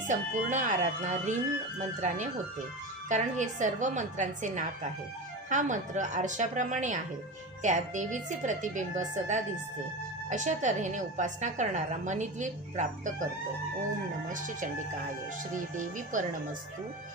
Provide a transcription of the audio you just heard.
संपूर्ण आराधना ह्रीम मंत्राने होते, कारण हे सर्व मंत्रांचे नाक आहे. हा मंत्र आरशाप्रमाणे आहे, त्यात देवीचे प्रतिबिंब सदा दिसते. अशा तऱ्हेने उपासना करणारा मणिद्वीप प्राप्त करतो. ओम नमः चंडिकाय. श्री देवी पर्णमस्तू.